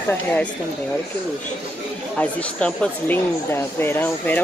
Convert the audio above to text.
Reais também, olha que luxo. As estampas lindas, verão, verão.